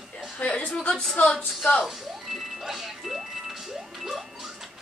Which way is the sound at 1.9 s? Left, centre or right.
Centre.